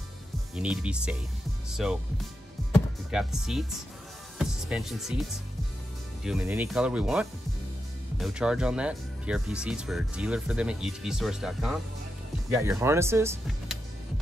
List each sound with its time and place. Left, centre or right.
0.6 s speech: centre
3.1 s speech: centre